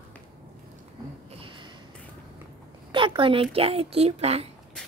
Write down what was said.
Kako na kipa.